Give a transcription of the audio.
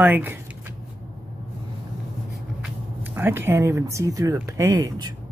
Like, I can't even see through the page.